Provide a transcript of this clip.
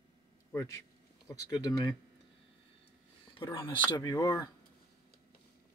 Which looks good to me. Put her on SWR.